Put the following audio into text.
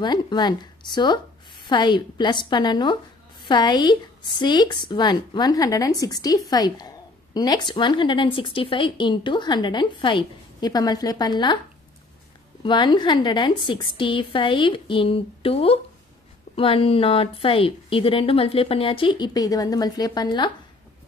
1 1. So 5 plus பண்ணணும். 5 6 1 165. Next 165 into 105. இப்போ multiply பண்ணலாம். 165 into 105. இது ரெண்டும் மல்டிப்ளை பண்ணியாச்சு. இப்போ இது வந்து மல்டிப்ளை பண்ணலாம்.